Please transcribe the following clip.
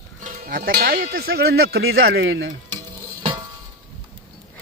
आता काय येतं, सगळं नकली झालंय ना.